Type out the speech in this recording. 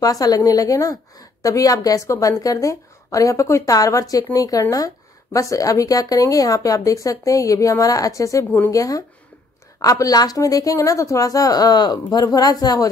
सा लगने लगे ना, तभी आप गैस को बंद कर दें। और यहाँ पे कोई तार वार चेक नहीं करना है, बस अभी क्या करेंगे, यहाँ पे आप देख सकते हैं ये भी हमारा अच्छे से भून गया है। आप लास्ट में देखेंगे ना तो थोड़ा सा भरभरा सा हो।